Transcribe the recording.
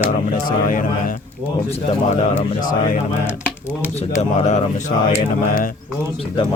ரமணசாய நம. ஓம் சித்தமாடா ரமணசாய நம. ஓம் சித்தமாடா ரமணசாய நம. ஓம் சித்த.